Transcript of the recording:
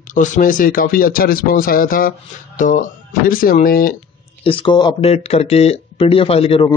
उसमें से काफ़ी अच्छा रिस्पॉन्स आया था, तो फिर से हमने इसको अपडेट करके PDF file के रूप।